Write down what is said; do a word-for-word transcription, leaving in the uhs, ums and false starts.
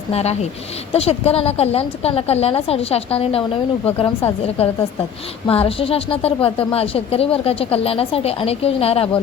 असणार आहे. तर शेतकऱ्यांना कल्याण कल्याणासाठी शासनाने नवनवीन उपक्रम साजरे करत असतात. महाराष्ट्र शासनातर्फे मा शेतकरी वर्गाच्या कल्याणासाठी अनेक योजना राबवल्या.